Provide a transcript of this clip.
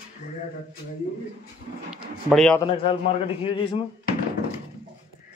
बढ़िया ट्रैक्टर है ये भी। बढ़िया, आपने सेल्फ मार के दिखी जी इसमें।